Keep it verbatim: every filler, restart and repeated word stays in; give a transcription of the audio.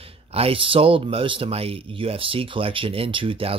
I sold most of my U F C collection in two thousand.